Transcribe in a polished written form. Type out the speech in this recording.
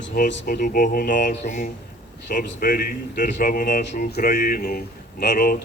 Господу Богу нашому, щоб зберіг державу нашу Україну, народ.